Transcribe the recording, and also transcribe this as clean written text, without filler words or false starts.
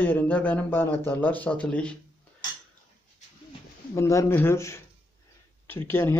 Yerinde benim bu anahtarlar satılıyor. Bunlar mühür. Türkiye'nin.